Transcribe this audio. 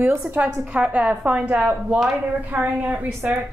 We also tried to find out why they were carrying out research.